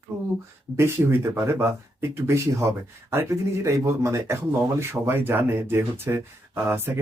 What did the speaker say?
একটু বেশি হইতে পারে বা একটু বেশি হবে। আরেকটা জিনিস যেটা মানে এখন নর্মালি সবাই জানে যে হচ্ছে সেকেন্ড।